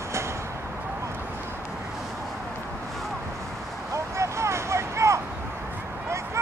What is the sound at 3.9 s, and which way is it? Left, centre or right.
Vehicle, right.